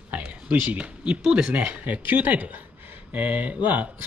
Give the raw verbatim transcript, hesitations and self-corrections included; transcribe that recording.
はい、ブイシービー。一方ですね、Q タイプ、えー、は、